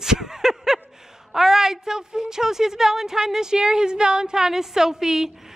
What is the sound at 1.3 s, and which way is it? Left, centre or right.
A woman's voice, centre.